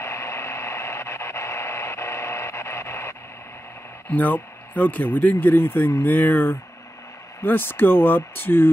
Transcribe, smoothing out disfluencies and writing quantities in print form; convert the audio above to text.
Nope. Okay, we didn't get anything there. Let's go up to